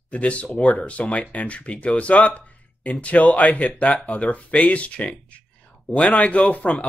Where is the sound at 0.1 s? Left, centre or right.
Left.